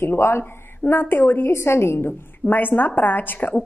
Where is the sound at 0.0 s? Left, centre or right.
Left.